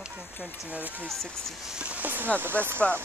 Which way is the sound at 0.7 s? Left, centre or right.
Right.